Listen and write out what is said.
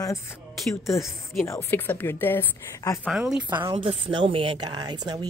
Cute to, you know, fix up your desk. I finally found the snowman, guys. Now we